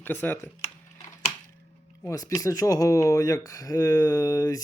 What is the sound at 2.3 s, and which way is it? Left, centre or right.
Speech, left.